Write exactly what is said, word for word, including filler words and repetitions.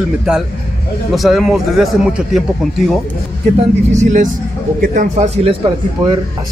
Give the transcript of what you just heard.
El metal, lo sabemos desde hace mucho tiempo contigo. ¿Qué tan difícil es o qué tan fácil es para ti poder hacer?